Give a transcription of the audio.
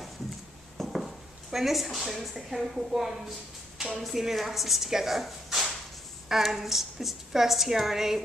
When this happens, a chemical bond bonds the amino acids together, and the first tRNA